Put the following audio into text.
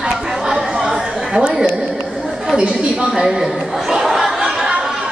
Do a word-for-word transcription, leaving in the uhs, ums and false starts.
台湾人，到底是地方还是人？